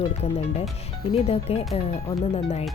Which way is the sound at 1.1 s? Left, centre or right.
Left.